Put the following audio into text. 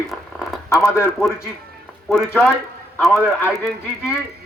আমাদের পরিচয়, আমাদের আইডেন্টিটি।